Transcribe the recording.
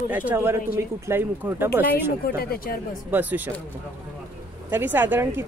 त्याच्यावर तुम्ही कुठलाही मुखवटा बसू शकता. कुठलाही मुखवटा त्याच्यावर बसू बसू शकतो. तरी साधारण किती?